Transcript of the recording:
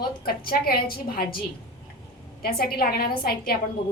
कच्च्या केळ्याची भाजी, त्यासाठी लागणारं साहित्य आपण बघू.